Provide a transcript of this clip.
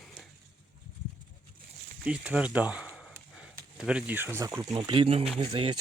І тверда. Твердіша за крупноплідну, мені здається.